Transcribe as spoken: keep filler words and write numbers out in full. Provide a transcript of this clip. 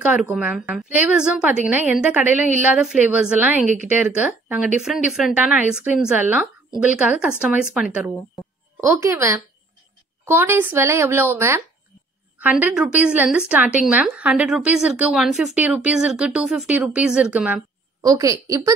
இருக்கும் மேம். ஃப்ளேவர்ஸும் பார்த்தீங்கன்னா எந்த கடையிலும் இல்லாத ஃப்ளேவர்ஸ் எல்லாம் எங்ககிட்ட இருக்கு. நாங்கள் டிஃப்ரெண்ட் டிஃப்ரெண்ட்டான ஐஸ்கிரீம்ஸ் எல்லாம் உங்களுக்காக கஸ்டமைஸ் பண்ணி தருவோம். Okay ma'am. Cone ice விலை எவ்வளோ ma'am? Hundred ருபீஸ்லேருந்து starting ma'am. Hundred rupees இருக்குது, one fifty rupees இருக்குது, two fifty rupees இருக்குது மேம். ஓகே, இப்போ.